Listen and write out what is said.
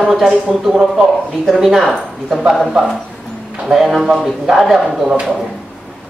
Mau cari puntung rokok di terminal, di tempat-tempat layanan publik, nggak ada puntung rokoknya.